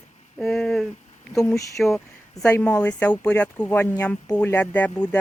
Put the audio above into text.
тому що займалися упорядкуванням поля, де буде.